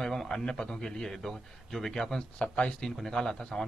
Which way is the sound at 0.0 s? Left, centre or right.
Centre.